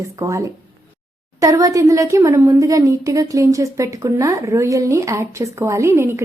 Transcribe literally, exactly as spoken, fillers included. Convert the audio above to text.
చేసుకోవాలి. తర్వాత ఇందులోకి మనం ముందుగా నీట్గా క్లీన్ చేసి పెట్టుకున్న రొయ్యల్ని యాడ్ చేసుకోవాలి. నేను ఇక్కడ.